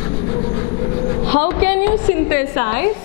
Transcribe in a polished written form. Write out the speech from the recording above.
How can you synthesize?